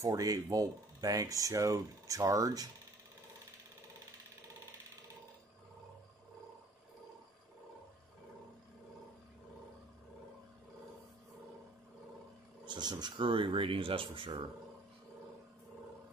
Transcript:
48 volt bank showed charge. So some screwy readings, that's for sure.